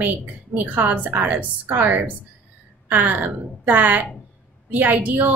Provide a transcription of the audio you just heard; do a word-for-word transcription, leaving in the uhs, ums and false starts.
Make niqabs out of scarves, um, that the ideal